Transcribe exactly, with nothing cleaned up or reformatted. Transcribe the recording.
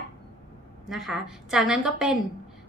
นะคะจากนั้นก็เป็น